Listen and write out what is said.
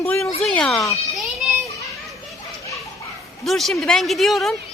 Boyun uzun ya. Zeynep. Dur şimdi ben gidiyorum.